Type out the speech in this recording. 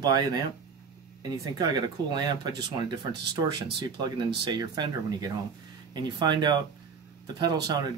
Buy an amp and you think, oh, I got a cool amp, I just want a different distortion. So you plug it into, say, your Fender when you get home, and you find out the pedal sounded